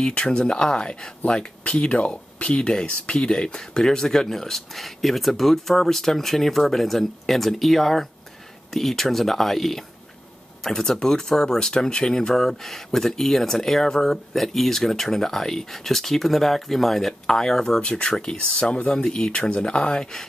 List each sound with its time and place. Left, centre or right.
0.0 s speech: centre
17.8 s speech: left